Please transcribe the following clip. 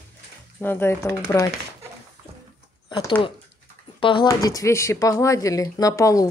Надо это убрать. А то погладить вещи погладили на полу.